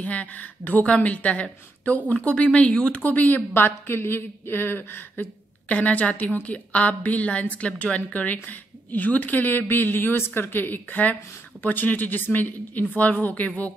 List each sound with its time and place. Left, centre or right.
0.0 s a woman's voice: left